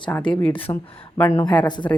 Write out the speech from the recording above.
ആദ്യം ബീഡ്സും ബണ്ണും hair accessories.